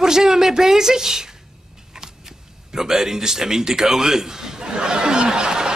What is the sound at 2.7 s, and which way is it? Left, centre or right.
A man's voice, centre.